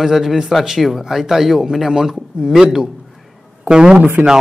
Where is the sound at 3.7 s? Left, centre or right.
Right.